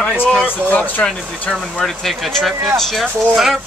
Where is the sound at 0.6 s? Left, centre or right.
Left.